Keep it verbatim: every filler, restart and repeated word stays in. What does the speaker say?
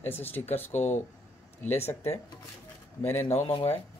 ऐसे स्टिकर्स को ले सकते हैं। मैंने नौ मंगवाए।